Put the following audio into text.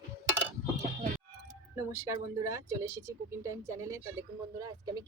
নমস্কার বন্ধুরা, চলে এসেছি কুকিং টাইম চ্যানেলে। তা দেখুন বন্ধুরা, আজকে আমি